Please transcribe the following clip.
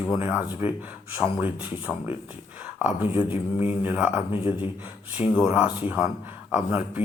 জীবনে আসবে সমৃদ্ধি সমৃদ্ধি। আপনি যদি সিংহ রাশি হন, আপনার।